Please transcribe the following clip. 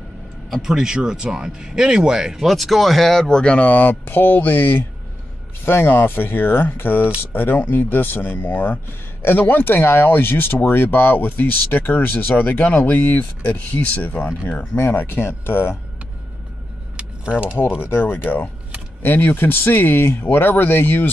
I'm pretty sure it's on. Anyway, let's go ahead. We're gonna pull the thing off of here because I don't need this anymore. And the one thing I always used to worry about with these stickers is, are they gonna leave adhesive on here? Man, I can't grab a hold of it. There we go. And you can see whatever they use.